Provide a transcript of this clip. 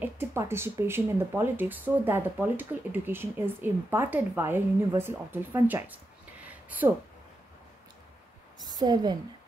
Active participation in the politics so that the political education is imparted via universal adult franchise. So, 7.